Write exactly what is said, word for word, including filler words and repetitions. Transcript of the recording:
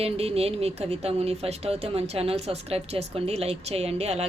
అండి, నేను మీ కవిత ముని. ఫస్ట్ అయితే మన ఛానల్ సబ్స్క్రైబ్ చేసుకోండి, లైక్ చేయండి. అలాగే.